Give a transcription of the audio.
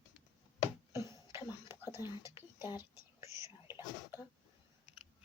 Tamam, bu kadar artık idare edeyim. Şöyle oldu.